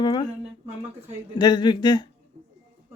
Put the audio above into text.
বাবা। মামাকে খাইয়ে দে। দে ঋত্বিক দে।